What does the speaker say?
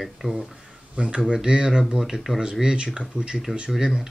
То в НКВД работать, то разведчиков учить. Он все время.